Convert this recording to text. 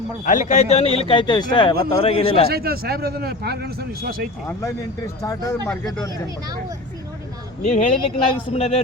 ಅಲ್ಲಿ ಕಾಯ್ತೇವೆ, ಇಲ್ಲಿ ಕಾಯ್ತೇವೆ, ಇಷ್ಟೇ. ಮತ್ತೆ ಅದ್ರಾಗ ಏನಿಲ್ಲ. ವಿಶ್ವಾಸ ಐತೆ ಸಾಹೇಬ್ರ, ಅದನ್ನ ಪಾರ್ ಗಣಸರ ವಿಶ್ವಾಸ ಐತಿ. Online entry start ಆದ್ರೆ ಮಾರ್ಕೆಟ್. ನಾವು ನೋಡಿ. ನೀವು ಹೇಳಿದ್ದಕ್ಕೆ ನಾವು ಸುಮ್ಮನೆ.